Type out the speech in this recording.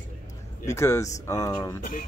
Because